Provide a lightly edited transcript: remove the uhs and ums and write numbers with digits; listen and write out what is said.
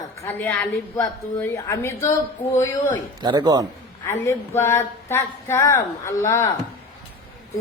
খালি আলিফ বা তুই, আমি তো কই ওই। কারে কন? আলিফ বা থাকতাম আল্লাহ।